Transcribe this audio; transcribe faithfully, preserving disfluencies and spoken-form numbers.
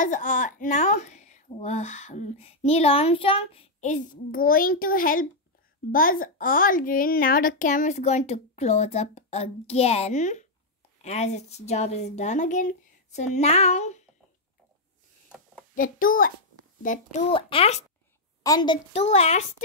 Uh, now, um, Neil Armstrong is going to help Buzz Aldrin. Now the camera is going to close up again as its job is done again. So now the two, the two ast and the two